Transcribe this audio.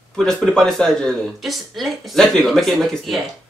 Just put it on the side, Jalen. Just let it go. Make it stay. Yeah.